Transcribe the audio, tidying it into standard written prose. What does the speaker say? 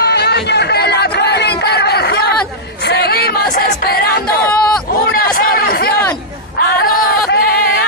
De la cruel intervención, seguimos esperando una solución. A 12.